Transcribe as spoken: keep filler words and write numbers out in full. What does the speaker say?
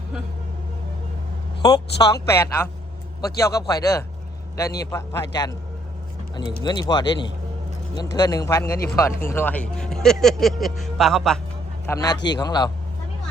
หกสองแปดเอาบ่เกี่ยวกับข่อยเด้อและนี่พระพระอาจารย์ อันนี้เงินอีพ่อเด้นี่ เงินเธอหนึ่งพันเงินอีพ่อหนึ่งร้อย ป้าเข้าปะทำหน้าที่ของเรา